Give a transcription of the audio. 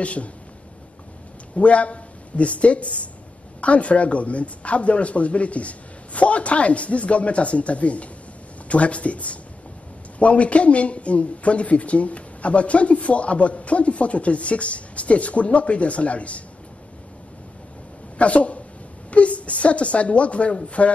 Where the states and federal government have their responsibilities. 4 times this government has intervened to help states. When we came in in 2015, about 24 to 26 states could not pay their salaries. Now, so please set aside, work very, very.